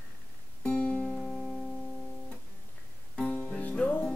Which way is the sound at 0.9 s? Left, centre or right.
Left.